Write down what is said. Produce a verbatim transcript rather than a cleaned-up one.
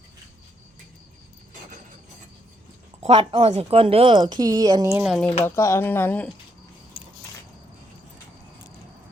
ควัดออกจากก้อนเด้อขี้อันนี้นะนี่แล้วก็อันนั้น